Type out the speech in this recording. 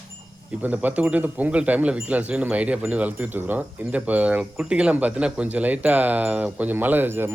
இப்போ இந்த 10 குட்டி வந்து பொங்கல் டைமில் விற்கலாம்னு சொல்லி நம்ம ஐடியா பண்ணி வளர்த்துக்கிட்டு இருக்கிறோம். இந்த இப்போ குட்டிகள்லாம் பார்த்தீங்கன்னா கொஞ்சம் லைட்டாக கொஞ்சம் மழை.